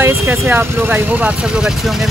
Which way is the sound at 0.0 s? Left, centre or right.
Centre.